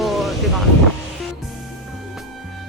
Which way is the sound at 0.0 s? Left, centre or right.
Centre.